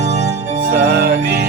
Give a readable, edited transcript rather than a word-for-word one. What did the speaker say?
சரி.